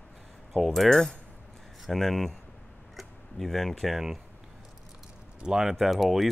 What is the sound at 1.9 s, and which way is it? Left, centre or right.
Speech, centre.